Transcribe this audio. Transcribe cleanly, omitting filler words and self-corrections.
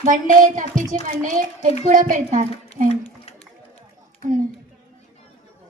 One day తప్పించి one day egg కూడా పెడతారు. Thank you.